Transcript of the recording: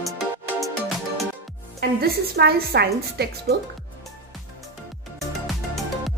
And this is my science textbook.